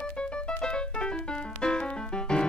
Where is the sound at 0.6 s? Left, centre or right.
Left.